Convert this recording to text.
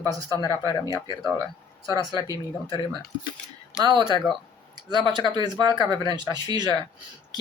Chyba zostanę raperem, ja pierdolę. Coraz lepiej mi idą te rymy. Mało tego. Zobacz, jaka tu jest walka wewnętrzna, świrze.